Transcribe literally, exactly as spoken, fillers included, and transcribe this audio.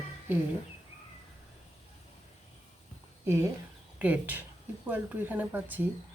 A A ket equal to এখানে পাচ্ছি।